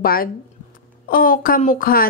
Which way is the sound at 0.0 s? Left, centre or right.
Left.